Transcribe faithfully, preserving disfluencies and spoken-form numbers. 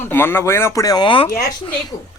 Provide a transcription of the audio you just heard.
మొన్న పోయినప్పుడేమో యాక్షన్ నీకు.